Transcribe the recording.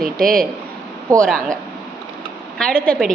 சொல்லிட்டு போகிறாங்க. அடுத்தபடி.